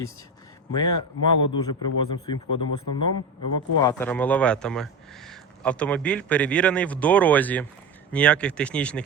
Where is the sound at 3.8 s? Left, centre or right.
Centre.